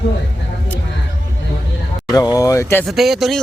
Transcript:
ด้วยนะครับที่มาในวันนี้นะครับ โอ้ยแกะสเตย์ตัวนี้